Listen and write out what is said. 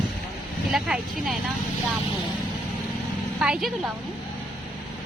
तिला खायची नाही ना, त्यामुळे. पाहिजे तुला?